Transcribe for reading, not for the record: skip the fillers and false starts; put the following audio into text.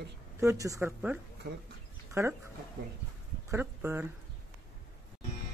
441. 40. 40. 41. 41.